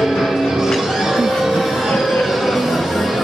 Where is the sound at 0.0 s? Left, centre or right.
Centre.